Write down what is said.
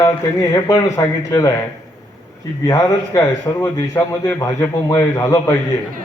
त्यांनी हे पण सांगितलेलं आहे की बिहारच काय, सर्व देशामध्ये भाजपमय झालं पाहिजे.